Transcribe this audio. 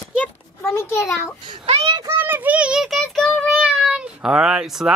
Yep, let me get out. I'm going to climb up here. You guys go around. All right, so that